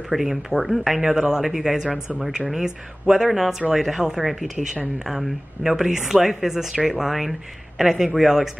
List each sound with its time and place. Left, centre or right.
0.1 s speech: centre
1.0 s a woman's voice: centre